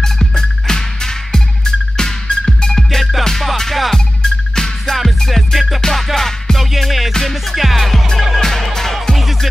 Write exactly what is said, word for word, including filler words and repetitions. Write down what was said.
Get the fuck up. Simon says, get the fuck up. Throw your hands in the sky. Queens is in